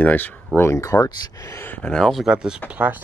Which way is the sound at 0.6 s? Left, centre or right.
Left.